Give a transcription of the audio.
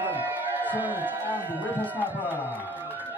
Serge and Whippersnapper.